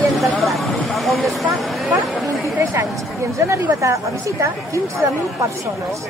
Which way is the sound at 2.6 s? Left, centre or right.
Right.